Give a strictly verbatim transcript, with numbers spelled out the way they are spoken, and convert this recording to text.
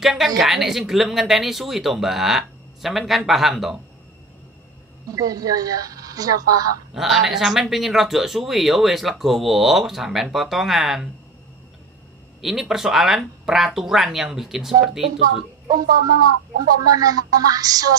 Kan kan gak enek sing gelem ngenteni suwi to, Mbak. Sampean kan paham to? Iya iya iya. Iya, paham. Heeh, nek sampean pingin rodok suwi ya wis legowo, sampean potongan. Ini persoalan peraturan yang bikin seperti itu, Bu. Umpama umpama nang omah.